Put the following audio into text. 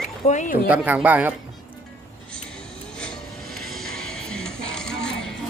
โอ้ย ส้มตำข้างบ้านครับ